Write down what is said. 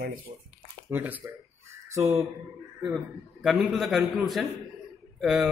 -4 meter square. So coming to the conclusion,